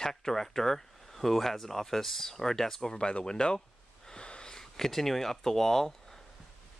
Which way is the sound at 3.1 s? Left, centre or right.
Centre.